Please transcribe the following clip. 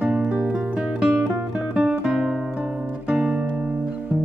(no speech)